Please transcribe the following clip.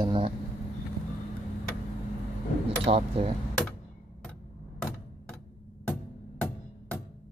Than that, the top there.